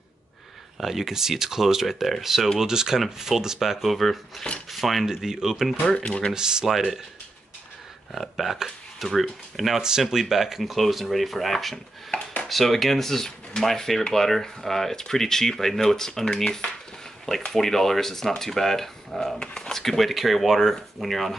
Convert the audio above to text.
You can see it's closed right there. So we'll just kind of fold this back over, find the open part, and we're going to slide it back through. And now it's simply back and closed and ready for action. So again, this is my favorite bladder. It's pretty cheap. I know it's underneath like $40. It's not too bad. It's a good way to carry water when you're on